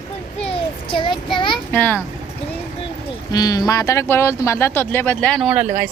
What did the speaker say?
ಕುಲ್ಫಿ ಚಲೋ ಐತಲ್ಲ? ಹಾಂ. ಗ್ರೀನ್ ಕುಲ್ಫಿ. ಮಾತಾಡಕ್ ಬರೋಲ್ತು ಮೊದ್ಲ ತೊದ್ಲೆ ಬದ್ಲೆ ನೋಡಲ್ಲ.